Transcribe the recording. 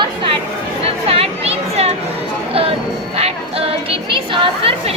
Fat. So fat means fat, kidneys are for.